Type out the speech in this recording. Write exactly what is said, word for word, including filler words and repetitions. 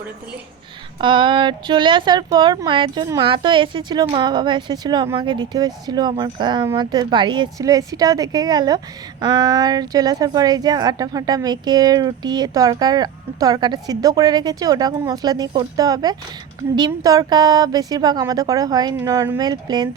করে ফেলি। আর চলে আসার পর মায়ের জন্য, মা তো এসেছিলো, মা বাবা এসেছিলো, আমাকে দিতেও এসেছিলো, আমার আমাদের বাড়ি এসেছিলো, এসিটাও দেখে গেল। আর চলে আসার পর এই যে আটা ফাটা মেখে রুটি তরকার তরকাটা সিদ্ধ করে রেখেছি, ওটা এখন মশলা দিয়ে করতে হবে। ডিম তরকা বেশিরভাগ আমাদের করা হয়, নর্মাল প্লেন।